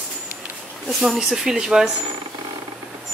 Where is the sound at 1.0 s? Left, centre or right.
Centre.